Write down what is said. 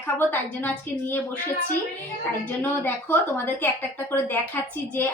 দেখাবো, তাই জন্য আজকে নিয়ে বসেছি। তাই জন্য দেখো তোমাদেরকে একটা একটা করে দেখাচ্ছি যে।